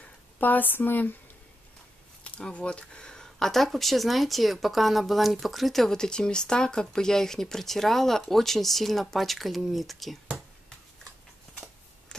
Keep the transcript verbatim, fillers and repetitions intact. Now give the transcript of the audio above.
пасмы. Вот. А так вообще, знаете, пока она была не покрыта, вот эти места, как бы я их не протирала, очень сильно пачкали нитки.